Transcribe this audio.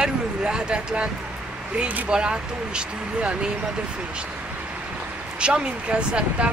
Kerülni lehetetlen, régi baráttól is tűrni a néma döfést. S amint kezdettem,